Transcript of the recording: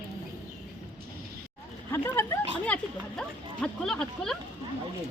হাত দাও, হাত দাও, আমি আছি তো, হাত দাও, হাত খোলো, হাত খোলো।